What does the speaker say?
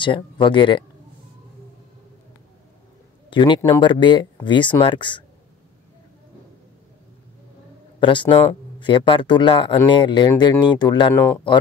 છે વગેરે. Unit number 2, 20 marks. પ્રશ્ન: વેપાર તુલા અને લેણદેણની તુલાનો અર્થ.